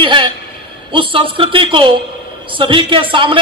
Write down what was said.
है, उस संस्कृति को सभी के सामने।